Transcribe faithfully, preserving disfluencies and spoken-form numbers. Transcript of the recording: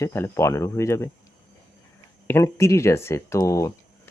তাহলে পনেরো হয়ে যাবে। এখানে তিরিশ আছে, তো।